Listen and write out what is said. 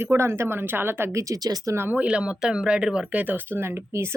ఇది కూడా అంతే, మనం చాలా తగ్గించి ఇచ్చేస్తున్నాము. ఇలా మొత్తం ఎంబ్రాయిడరీ వర్క్ అయితే వస్తుందండి పీస్.